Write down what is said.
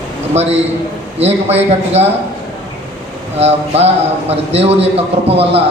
మరి ఏకమయ్యేటట్టుగా మరి దేవుని యొక్క కృప వల్ల.